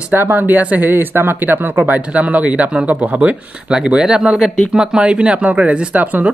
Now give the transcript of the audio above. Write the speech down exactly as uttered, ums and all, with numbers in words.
Star mark দিয়া আছে, সেই ষ্টাৰ মাৰ্ককেইটা আপোনালোকৰ বাধ্যতামূলক, এইকেইটা আপোনালোকৰ বহাবই লাগিব। ইয়াতে আপোনালোকে টিক মাৰ্ক মাৰি পিনে আপোনালোকে ৰেজিষ্টাৰ অপশ্যনটোত।